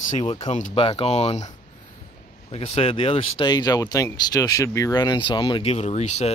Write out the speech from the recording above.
See what comes back on. Like I said, the other stage I would think still should be running, so I'm going to give it a reset.